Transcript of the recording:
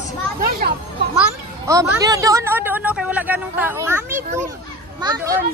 Mommy. Oh, doon, oh, doon, okay, wala ganong tao. Mommy, Mommy. Doon.